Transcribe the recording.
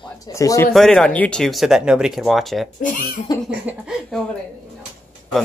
See, she put it on YouTube so that nobody could watch it. Nobody, no.